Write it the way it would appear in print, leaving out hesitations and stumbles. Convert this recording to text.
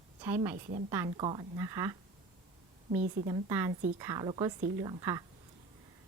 ใช้ไหมสีน้ำตาลก่อนนะคะ มีสีน้ำตาลสีขาวแล้วก็สีเหลืองค่ะ